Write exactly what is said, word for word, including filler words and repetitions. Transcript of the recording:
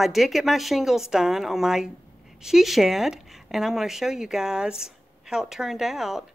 I did get my shingles done on my she shed, and I'm gonna show you guys how it turned out.